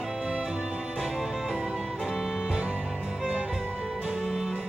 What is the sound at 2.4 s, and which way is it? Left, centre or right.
Music, centre.